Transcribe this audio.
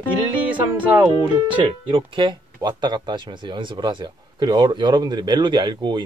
1, 2, 3, 4, 5, 6, 7 이렇게 왔다 갔다 하시면서 연습을 하세요. 그리고 여러분들이 멜로디 알고